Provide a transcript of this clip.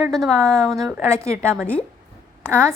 ഒന്ന് ഇളക്കിയിട്ടാൽ മതി. ആ.